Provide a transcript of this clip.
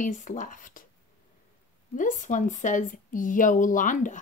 Left. This one says Yolanda.